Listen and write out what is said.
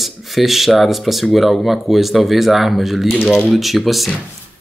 Fechadas para segurar alguma coisa, talvez armas de livro, algo do tipo assim.